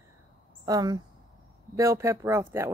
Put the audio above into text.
bell pepper off that one.